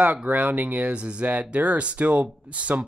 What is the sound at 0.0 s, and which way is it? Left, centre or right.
Speech, right.